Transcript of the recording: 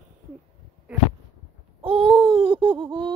Oh.